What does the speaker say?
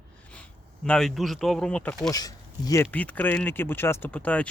Навіть дуже доброму також є підкрильники, бо часто питають,